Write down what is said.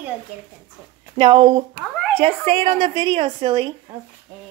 Go get a pencil. No. All right. Just say it on the video, silly. Okay.